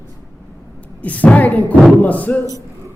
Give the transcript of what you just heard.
İsrail'in kurulması.